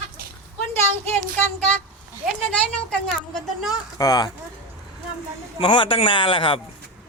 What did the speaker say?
คนดังเห็นกันกะเห็นได้น้องกะงำกันตัวเนาะ อ๋อ งำกัน มาฮอดตั้งนานแล้วครับ